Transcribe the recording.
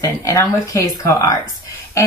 And I'm with CaseCo Arts.